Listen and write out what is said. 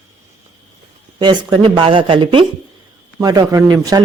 వేసుకొని బాగా కలిపి మరొక 2 నిమిషాలు.